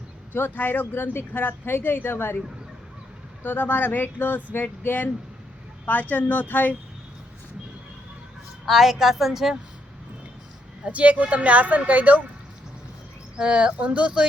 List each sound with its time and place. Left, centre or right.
0.3 s speech: left
3.4 s speech: left
8.6 s a woman's voice: centre
10.8 s speech: right
13.3 s speech: centre